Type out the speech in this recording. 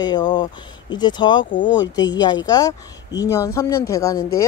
이제 저하고 이제 이 아이가 2년, 3년 돼가는데요.